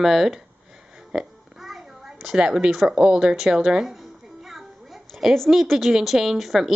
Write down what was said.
mode. So that would be for older children. And it's neat that you can change from